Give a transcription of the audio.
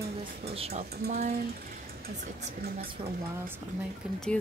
This little shelf of mine, because it's been a mess for a while, so I'm gonna do.